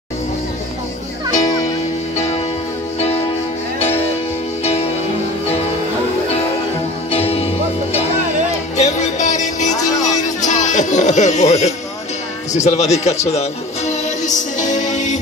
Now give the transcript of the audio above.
Si salva il calcio d'angolo.